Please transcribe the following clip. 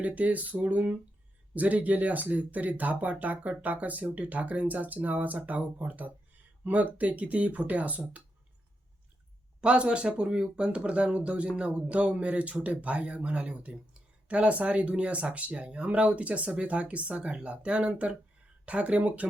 ते सोडून जरी गेले असले तरी धापा टाकत टाकत शेवटी ठाकरेंच्याच नावाचा टाहो फोडतात, मग ते कितीही फुटे असोत. 5 वर्षापूर्वी पंतप्रधान उद्धवजींना "उद्धव मेरे छोटे भाई" म्हणाले होते. त्याला सारी दुनिया साक्षी आहे. अमरावतीच्या सभेत हा किस्सा घडला. त्यानंतर ठाकरे मुख्य.